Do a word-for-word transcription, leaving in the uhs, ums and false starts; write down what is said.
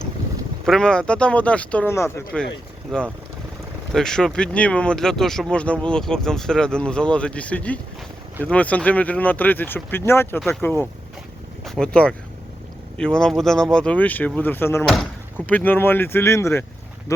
Прямо, та там одна ж сторона підклеєна. Да. Так що піднімемо для того, щоб можна було хлопцям всередину залазити і сидіти. Я думаю, сантиметрів на тридцять, щоб підняти, отак. Отак. І вона буде набагато вище, і буде все нормально. Купити нормальні циліндри.